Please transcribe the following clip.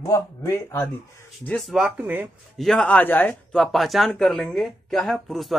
वह, वे आदि। जिस वाक्य में यह आ जाए तो आप पहचान कर लेंगे क्या है, पुरुषवाचक।